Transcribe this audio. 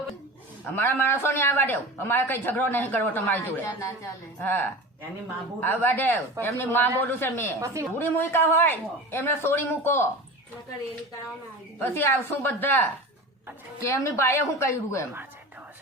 અમારા માણસો ને આવવા દેવ, અમારે કઈ ઝઘડો નહીં કરવો તમારી જોડે. હા, આવવા દેવ. એમની માં બોલું છે મેં. ઉડી મૂકા હોય એમને છોડી મૂકો, પછી આવશું બધા કે એમની બાએ શું કર્યું એમ.